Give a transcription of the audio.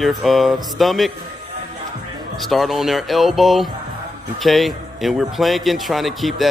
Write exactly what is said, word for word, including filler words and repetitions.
Your uh, stomach. Start on their elbow, okay? And we're planking, trying to keep that.